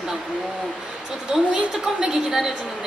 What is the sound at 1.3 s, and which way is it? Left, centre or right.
Speech, right.